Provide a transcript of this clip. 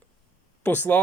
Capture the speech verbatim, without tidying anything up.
Послали.